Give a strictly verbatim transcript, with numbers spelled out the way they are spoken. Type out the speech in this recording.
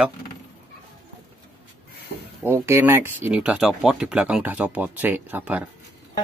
Oke, next. Ini udah copot, di belakang udah copot. Sik, sabar.